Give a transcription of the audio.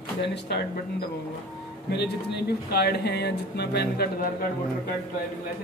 Then start button दबाऊंगा। मेरे जितने भी कार्ड हैं या जितना PAN card, Aadhaar card, voter card, driving licence.